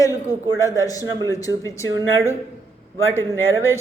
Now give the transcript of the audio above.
కూడా దర్శనములు చూపించి ఉన్నాడు. వాటిని.